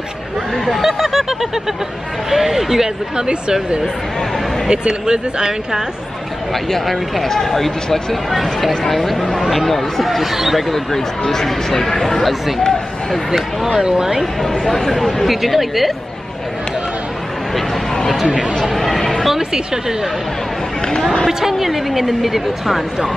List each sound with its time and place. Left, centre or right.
0.8 s snicker: centre
2.3 s a woman's voice: centre
3.2 s speech: right
4.6 s a woman's voice: centre
6.5 s speech: centre
10.7 s speech: centre
13.7 s a woman's voice: centre
14.4 s speech: centre
18.7 s a sound: centre
19.2 s a woman's voice: centre
21.3 s a woman's voice: centre